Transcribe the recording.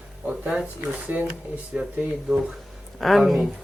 Отець і Син, і Святий Дух. Амінь.